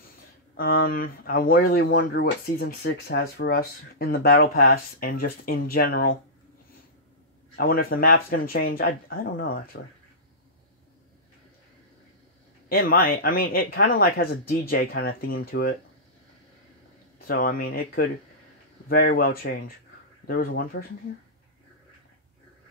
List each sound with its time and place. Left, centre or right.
0.6 s speech: left
7.5 s speech: left
12.6 s speech: left
17.3 s speech: left